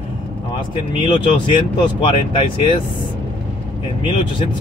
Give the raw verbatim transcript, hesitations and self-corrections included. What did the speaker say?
Nada más que en mil ochocientos cuarenta y seis, en mil ochocientos.